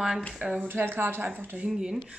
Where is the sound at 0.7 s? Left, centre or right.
Right.